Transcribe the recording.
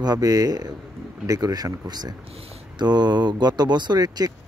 ভাবে ডেকোরেশন করছে। তো গত বছর এর চেয়ে